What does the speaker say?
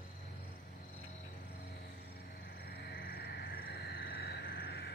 (no speech)